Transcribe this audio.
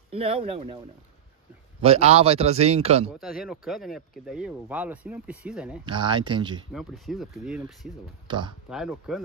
Não, não, não, não. Vai trazer em cano? Vou trazer no cano, né? Porque daí o valo assim não precisa, né? Ah, entendi. Não precisa, porque daí não precisa. Tá. Traz no cano.